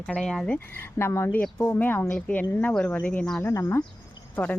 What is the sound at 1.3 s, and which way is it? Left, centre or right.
A woman's voice, left.